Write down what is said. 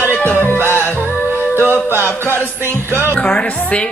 Throw a five, Carter Cinco. Carter.